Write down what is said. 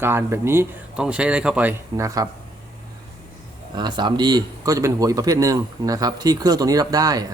การแบบนี้ต้องใช้อะไรเข้าไปนะครับ3D ก็จะเป็นหัวอีกประเภทหนึ่งนะครับ ที่เครื่องตัวนี้รับได้